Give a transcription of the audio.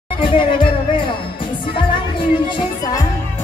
È vero, è vero, è vero. E si balla anche in discesa, eh?